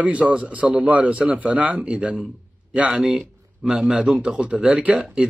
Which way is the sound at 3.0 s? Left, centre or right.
Centre.